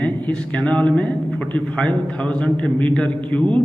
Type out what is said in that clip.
इस कैनाल में 45,000 metre cube.